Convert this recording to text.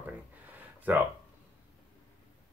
So.